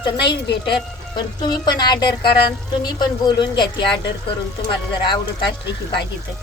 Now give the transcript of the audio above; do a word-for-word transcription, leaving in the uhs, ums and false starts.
तर नाहीच भेटत, पण तुम्ही पण ऑर्डर करा, तुम्ही पण बोलून घ्या ती ऑर्डर करून, तुम्हाला जर आवडत असली ही भाजी तर.